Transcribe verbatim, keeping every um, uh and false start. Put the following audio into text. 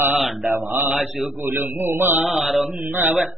ാണ്ടമാശു കുലുങ്ങുമാറൊന്നവൻ.